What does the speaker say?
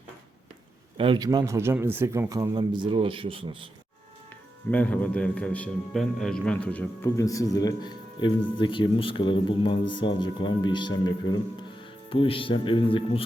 Ercüment Hocam Instagram kanalından bizlere ulaşıyorsunuz. Merhaba değerli kardeşlerim, ben Ercüment Hoca. Bugün sizlere evinizdeki muskaları bulmanızı sağlayacak olan bir işlem yapıyorum. Bu işlem evinizdeki muskaları